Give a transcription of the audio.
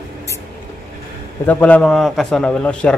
Ito pala mga kasana, no, share.